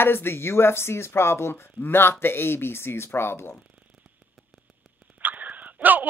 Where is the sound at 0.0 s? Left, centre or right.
Left.